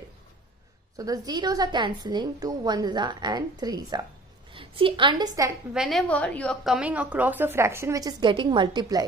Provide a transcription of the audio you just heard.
So the zeros are cancelling, 2 ones are and 3s are. See, understand, whenever you are coming across a fraction which is getting multiplied,